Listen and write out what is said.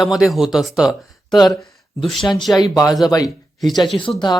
मध्ये होत असतं. तर दुष्यंतची आई बाळजाबाई हिच्याची सुद्धा.